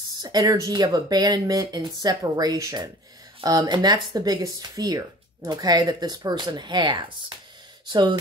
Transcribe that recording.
Energy of abandonment and separation. And that's the biggest fear, okay, that this person has. So